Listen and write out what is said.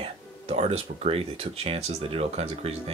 The artists were great. They took chances. They did all kinds of crazy things.